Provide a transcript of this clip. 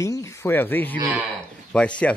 Foi a vez de vai ser a